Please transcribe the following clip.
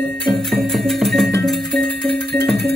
(no speech)